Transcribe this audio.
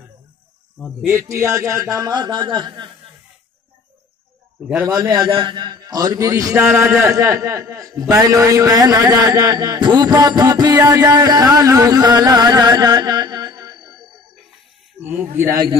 बेटी आ जाए, दामाद आ जाए, घर वाले आ जाए, और भी रिश्तेदार आ जाए, बहनोई बहन आ जाए, फूफा फूफी आ जाए, खालू खाला आ जाए, मुंह गिरा।